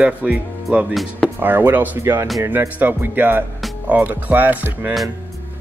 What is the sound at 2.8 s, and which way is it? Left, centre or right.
Speech, right.